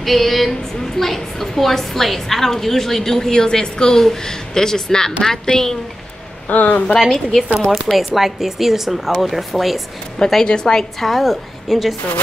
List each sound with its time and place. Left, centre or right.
0.0 s a woman's voice: centre
3.3 s a woman's voice: left
6.5 s speech: left
7.0 s speech: centre
7.9 s a woman's voice: left
8.2 s a woman's voice: centre
9.1 s speech: centre
10.1 s a woman's voice: centre
10.4 s a woman's voice: left
10.8 s a woman's voice: centre